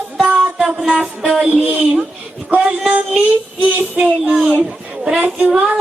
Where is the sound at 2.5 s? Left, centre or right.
Right.